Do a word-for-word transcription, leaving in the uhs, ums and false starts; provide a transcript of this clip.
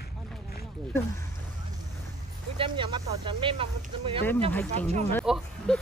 Bé một hai kiện luôn đó.